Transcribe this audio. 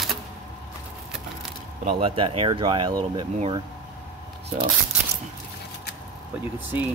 But I'll let that air dry a little bit more. So, but you can see